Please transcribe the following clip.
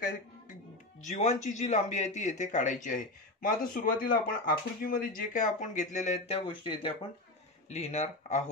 जीवांची जी लांबी आहे ती येथे काढायची आहे. मग आता सुरुवातीला आपण आकृतीमध्ये जे काय आपण घेतलेले आहेत त्या गोष्टी येथे आपण लिहिणार आहोत.